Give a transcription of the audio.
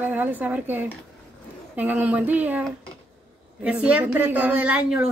Dejarles saber que tengan un buen día. Que siempre todo el año los